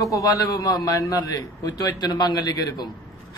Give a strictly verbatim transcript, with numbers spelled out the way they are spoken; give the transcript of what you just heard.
কোবালে Myanmar রে, হইতে পারতো না বাঙালি এরকম।